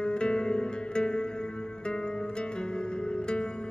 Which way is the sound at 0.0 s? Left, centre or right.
Centre.